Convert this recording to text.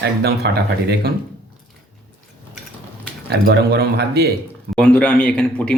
একদম ফাটাফাটি দেখুন। আর গরম গরম ভাত দিয়ে বন্ধুরা আমি এখানে পুঁটি।